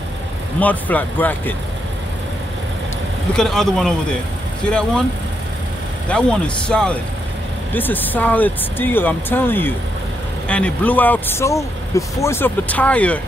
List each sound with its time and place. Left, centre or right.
0.6 s speech: centre
3.3 s speech: centre
6.0 s speech: centre